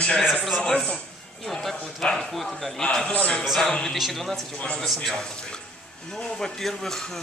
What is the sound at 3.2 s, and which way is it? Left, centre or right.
Speech, left.